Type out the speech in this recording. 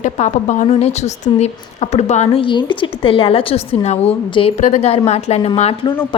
పాప భానునే చూస్తుంది. అప్పుడు భాను, ఏంటి చిట్టి తల్లి అలా చూస్తున్నావు? జయప్రద గారు మాట్లాడిన మాటలు నువ్వు